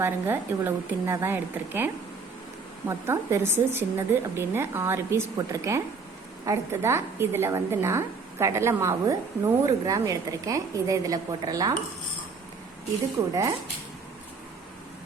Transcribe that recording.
பாருங்கள், இவ்வளவு தின்னாக தான் எடுத்திருக்கேன். மொத்தம் பெருசு சின்னது அப்படின்னு 6 பீஸ் போட்டிருக்கேன். அடுத்ததாக இதில் வந்து நான் கடலை மாவு 100 கிராம் எடுத்திருக்கேன். இதை இதில் போட்டுடலாம். இது கூட